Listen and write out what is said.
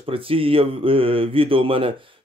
Шприці є відео у мене.